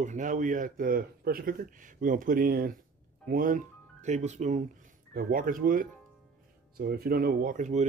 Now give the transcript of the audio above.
Now we at the pressure cooker. We're gonna put in 1 tablespoon of Walkerswood. So if you don't know what Walkerswood